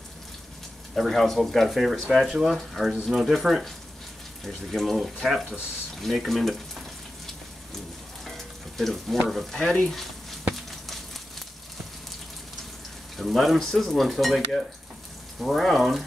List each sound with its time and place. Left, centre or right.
0.9 s speech: centre
8.7 s speech: centre
10.5 s a sound: centre
13.1 s speech: centre